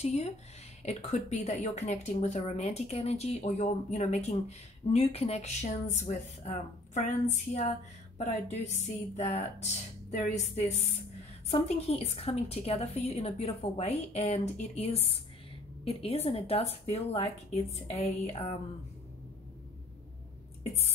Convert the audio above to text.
To you. It could be that you're connecting with a romantic energy, or you're making new connections with friends here. But I do see that there is this something here is coming together for you in a beautiful way, and it is, and it does feel like it's